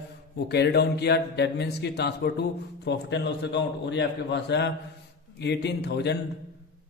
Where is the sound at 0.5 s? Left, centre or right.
Left.